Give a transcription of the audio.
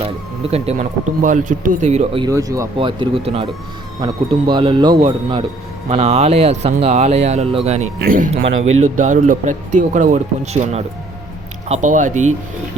ఎందుకంటే మన కుటుంబాల చుట్టూ ఈరోజు అపవాది తిరుగుతున్నాడు. మన కుటుంబాలలో వాడు ఉన్నాడు. మన ఆలయ సంఘ ఆలయాలలో కానీ మనం వెళ్ళు దారుల్లో ప్రతి ఒక్కడు వాడు పొంచి ఉన్నాడు. అపవాది.